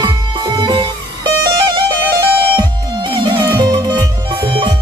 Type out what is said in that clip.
(no speech)